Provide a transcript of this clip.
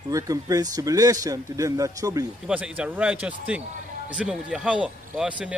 To recompense tribulation to them that trouble you. People say it's a righteous thing. You see me with Yahweh, but I see me.